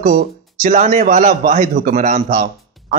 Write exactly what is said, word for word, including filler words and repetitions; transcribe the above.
को चलाने वाला वाहिद हुक्मरान था।